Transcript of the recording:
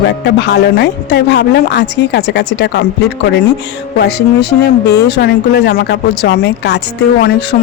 একটা ভালো নয়, তাই ভাবলাম আজকেই কাছাকাছিটা কমপ্লিট করে নিই। ওয়াশিং মেশিনে বেশ অনেকগুলো জামা কাপড় জমে, কাচতেও অনেক সময়।